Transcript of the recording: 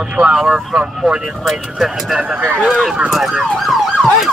Flower from 40th place requesting backup area supervisor.